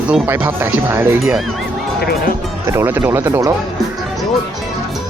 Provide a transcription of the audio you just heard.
ซูมไปภาพแตกชิบหายเลยเฮีย กระโดดแล้ว จะโดดแล้วจะโดดแล้วจะโดดแล้ว โดด